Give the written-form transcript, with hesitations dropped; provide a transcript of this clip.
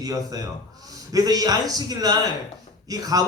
안식일이었어요. 그래서 이 안식일 날 이